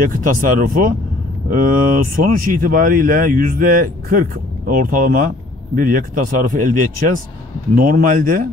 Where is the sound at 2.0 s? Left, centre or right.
Right.